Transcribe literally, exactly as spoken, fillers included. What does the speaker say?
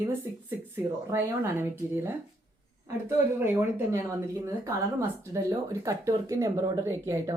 Six six zero rayon ആണ് material. അടുത്ത ഒരു റയോണിൽ തന്നെയാണ് വന്നിരിക്കുന്നത്. Colour mustard yellow, ഒരു കട്ട് വർക്കിന്റെ എംബ്രോയിഡറി ഒക്കെ ആയിട്ട്.